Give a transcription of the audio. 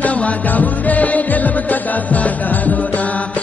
नवा गाऊ रे खेलब दादा सागारोरा।